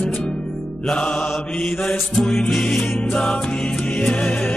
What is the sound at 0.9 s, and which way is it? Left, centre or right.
Mantra, left.